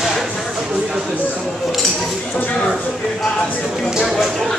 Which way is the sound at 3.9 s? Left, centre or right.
Centre.